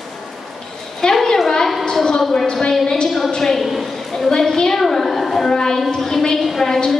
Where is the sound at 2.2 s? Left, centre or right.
Centre.